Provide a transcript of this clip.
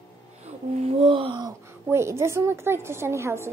Whoa. Wait, it doesn't look like just any house. It